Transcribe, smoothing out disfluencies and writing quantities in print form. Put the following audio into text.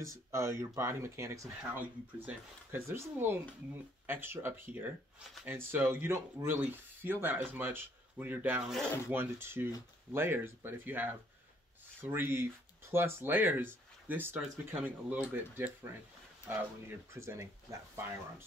Your body mechanics and how you present, because there's a little extra up here, and so you don't really feel that as much when you're down to 1 to 2 layers. But if you have 3+ layers, this starts becoming a little bit different when you're presenting that firearm.